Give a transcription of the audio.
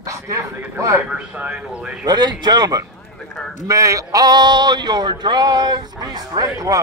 Stiff leg. Ready, gentlemen? May all your drives be straight ones.